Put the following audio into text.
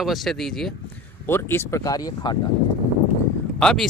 अवश्य दीजिए और इस प्रकार ये खाद डालिए। अब।